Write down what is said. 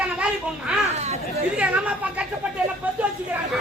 நான் வேலைக்கு போகணுமா? இதுக்கு எங்க அம்மா அப்பா கஷ்டப்பட்டு என்ன பெத்து வச்சுக்கிறாங்க.